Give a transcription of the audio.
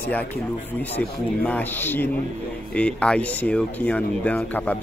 A ki louvri, se pou machin ayisyen yo ki anndan kapab.